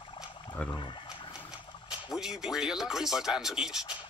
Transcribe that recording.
I don't know. Would you be the great but and each?